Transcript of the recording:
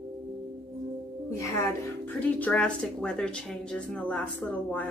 We had pretty drastic weather changes in the last little while.